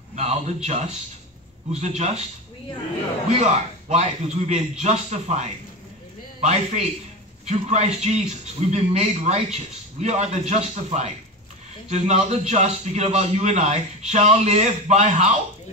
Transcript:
Now the just. Who's the just? We are. We are. Why? Because we've been justified by faith through Christ Jesus. We've been made righteous. We are the justified. It says, now the just, speaking about you and I, shall live by how?